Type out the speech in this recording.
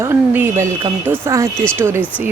అండి, welcome to Sahitya stories.